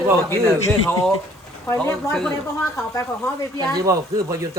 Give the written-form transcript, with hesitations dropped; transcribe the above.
เว้าคือ เขา ข่อยเรียบร้อย ผู้ใดบ่ห่อข้าวไป ข่อยห่อไปเพีย อันที่เว้าคือพอหยุด